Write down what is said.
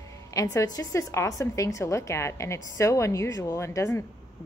And so it's just this awesome thing to look at, and it's so unusual and doesn't